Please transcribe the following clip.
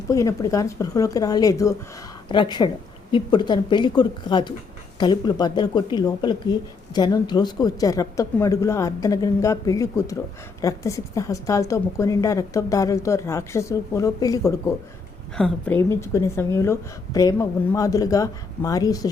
పోయినప్పుడు కానీ స్పృహలోకి రాలేదు రక్షణ. ఇప్పుడు తన పెళ్లి కొడుకు కాదు. తలుపులు బద్దలు కొట్టి లోపలికి జనం త్రోసుకు వచ్చారు. రక్తపు మడుగులో అర్ధనగ్నంగా పెళ్లి కూతురు, రక్తసిక్త హస్తాలతో, ముఖం నిండా రక్తదారులతో రాక్షస రూపంలో పెళ్లి కొడుకు. ప్రేమించుకునే సమయంలో ప్రేమ ఉన్మాదులుగా మారి.